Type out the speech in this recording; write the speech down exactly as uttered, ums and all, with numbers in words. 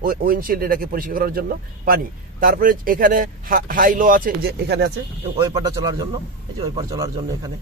Windshield এটাকে পরিষ্কার করার জন্য পানি। তারপরে এখানে হাই লো আছে, যে এখানে আছে ওয়েপারটা চলার জন্য, এই যে ওয়েপার চলার জন্য এখানে।